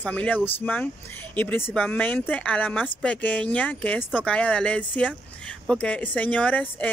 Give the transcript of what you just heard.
Familia Guzmán y principalmente a la más pequeña, que es tocaya de Alexia, porque señores,